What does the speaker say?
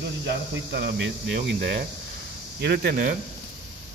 이루어지지 않고 있다는 내용인데, 이럴 때는